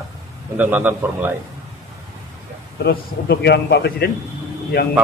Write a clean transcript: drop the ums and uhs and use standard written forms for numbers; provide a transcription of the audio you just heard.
Untuk nonton Formula E. Terus untuk yang Pak Presiden? Yang